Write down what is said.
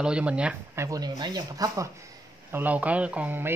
Zalo cho mình nha. iPhone này mình bán dòng thấp thấp thôi, lâu lâu có con mấy.